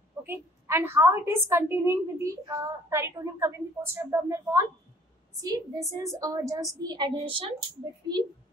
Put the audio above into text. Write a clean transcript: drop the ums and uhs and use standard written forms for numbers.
Okay, and how it is continuing with the peritoneum covering the posterior abdominal wall. See, this is just the adhesion between